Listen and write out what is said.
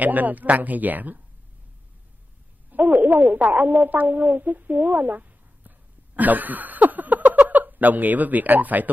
Em nên tăng hay giảm? Em nghĩ là hiện tại anh nên tăng hơn chút xíu anh ạ. Đồng nghĩa với việc anh phải.